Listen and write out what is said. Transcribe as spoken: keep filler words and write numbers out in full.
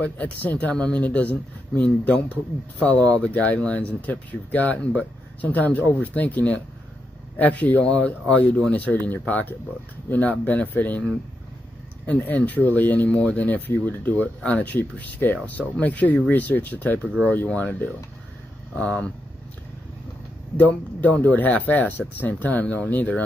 But at the same time, I mean, it doesn't mean don't put, follow all the guidelines and tips you've gotten, but sometimes overthinking it, actually all, all you're doing is hurting your pocketbook. You're not benefiting and, and truly any more than if you were to do it on a cheaper scale. So make sure you research the type of grow you want to do. Um, don't, don't do it half-assed at the same time, though, neither.